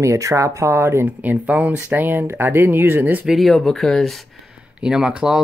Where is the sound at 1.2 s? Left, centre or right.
Right.